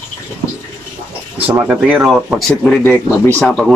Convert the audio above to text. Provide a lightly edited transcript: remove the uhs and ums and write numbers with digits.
Sa mga kantingero, pag St. Benedict, mabisa ang.